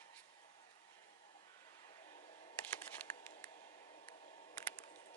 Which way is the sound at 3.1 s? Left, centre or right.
Centre.